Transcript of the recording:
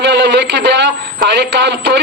लेखी द्या आणि काम त्वरित.